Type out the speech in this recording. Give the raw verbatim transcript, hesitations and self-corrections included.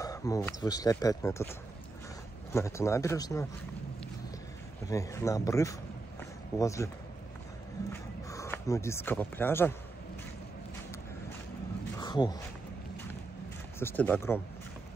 Мы вот вышли опять на этот, на эту набережную, вернее, на обрыв возле нудистского пляжа. Фу. Слышите, да, гром.